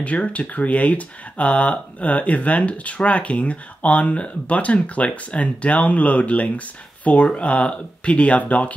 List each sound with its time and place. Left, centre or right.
0.0 s speech: left